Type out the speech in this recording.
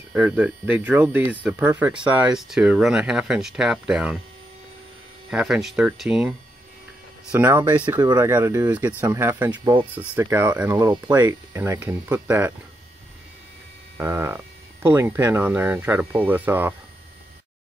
They drilled these the perfect size to run a half-inch tap down, half-inch 13. So now basically what I got to do is get some half-inch bolts that stick out and a little plate, and I can put that pulling pin on there and try to pull this off.